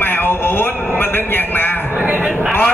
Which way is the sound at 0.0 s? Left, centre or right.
Left.